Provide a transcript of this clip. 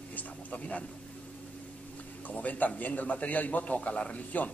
que estamos dominando. Como ven, también el materialismo toca la religión.